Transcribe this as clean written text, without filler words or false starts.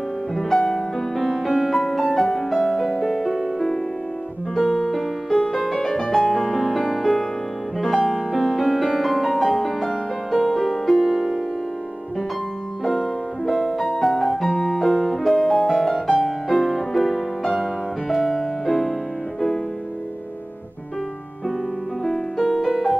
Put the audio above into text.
(no speech)